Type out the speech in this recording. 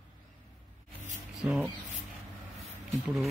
So ఇప్పుడు.